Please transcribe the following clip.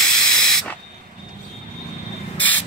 (no speech)